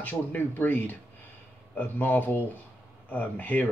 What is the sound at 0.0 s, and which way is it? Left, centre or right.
Speech, left.